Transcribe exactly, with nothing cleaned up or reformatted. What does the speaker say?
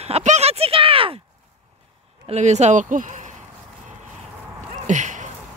Apa ka, chika! Alam yung asawa ko.